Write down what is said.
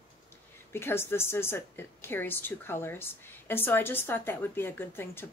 Because this is, it carries two colors. And so I just thought that would be a good thing to